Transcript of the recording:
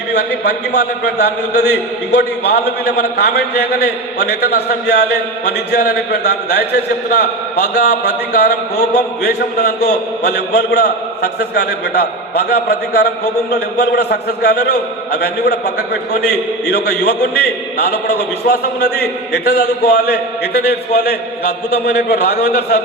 ఇవన్నీ పనికి మాలినటువంటి దాని మీద ఉంటుంది. ఇంకోటి, వాళ్ళు వీళ్ళు మనం కామెంట్ చేయగానే మన ఎట్ట నష్టం చేయాలి, మన ఇది చేయాలి అనేటువంటి దాన్ని దయచేసి చెప్తున్నా, పగ, ప్రతీకారం, కోపం, ద్వేషం ఉన్నదనుకో వాళ్ళు ఎవ్వరు కూడా సక్సెస్ కాలేరు బేట. పగ, ప్రతీకారం, కోపంలో ఎవ్వరు కూడా సక్సెస్ కాలేరు. అవన్నీ కూడా పక్కకు పెట్టుకొని నేను ఒక యువకుణ్ణి, నాలో కూడా ఒక విశ్వాసం ఉన్నది, ఎట్ట చదువుకోవాలి, ఎట్ట నేర్చుకోవాలి. అద్భుతమైనటువంటి రాఘవేంద్ర సార్.